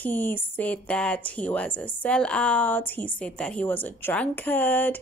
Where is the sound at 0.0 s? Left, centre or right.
Centre.